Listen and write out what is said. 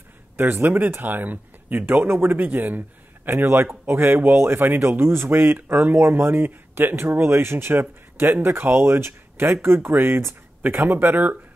There's limited time, you don't know where to begin, and you're like, okay, well, if I need to lose weight, earn more money, get into a relationship, get into college, get good grades, become a better